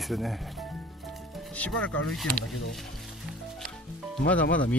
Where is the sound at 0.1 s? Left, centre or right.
Centre.